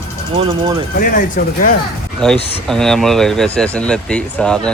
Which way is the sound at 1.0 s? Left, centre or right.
Left.